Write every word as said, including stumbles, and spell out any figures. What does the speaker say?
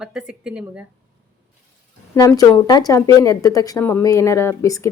ಮತ್ತೆ ಸಿಗ್ತೀನಿ ನಿಮ್ಗೆ. ನಮ್ಮ ಚೋಟಾ ಚಾಂಪಿಯನ್ ಎದ್ದ ತಕ್ಷಣ ಮಮ್ಮಿ ಏನಾರ ಬಿಸ್ಕಿಟ್.